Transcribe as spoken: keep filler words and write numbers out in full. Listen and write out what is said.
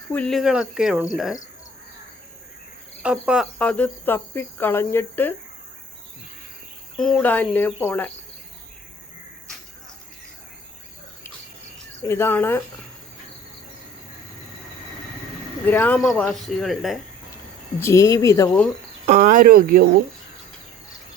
പുല്ലുകളൊക്കെ ഉണ്ട്. അപ്പം അത് തപ്പിക്കളഞ്ഞിട്ട് മൂടാൻ പോണേ. ഇതാണ് ഗ്രാമവാസികളുടെ ജീവിതവും ആരോഗ്യവും.